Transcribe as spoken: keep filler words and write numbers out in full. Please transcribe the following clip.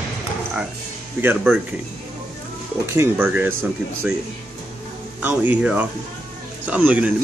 All right, we got a Burger King, or King Burger as some people say it. I don't eat here often, so I'm looking in the